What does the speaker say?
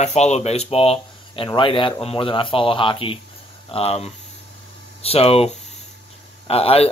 I follow baseball, and right at or more than I follow hockey. So I